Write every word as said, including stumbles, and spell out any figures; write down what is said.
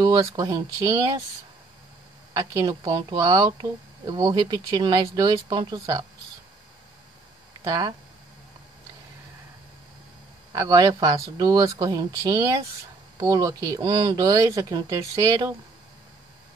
Duas correntinhas aqui no ponto alto, eu vou repetir mais dois pontos altos, tá? Agora eu faço duas correntinhas, pulo aqui um, dois, aqui no terceiro.